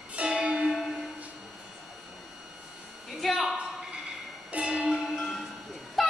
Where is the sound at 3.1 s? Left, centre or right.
Centre.